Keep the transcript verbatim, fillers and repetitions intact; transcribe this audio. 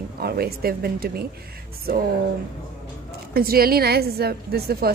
Always they've been to me. So it's really nice. This is, a, this is the first.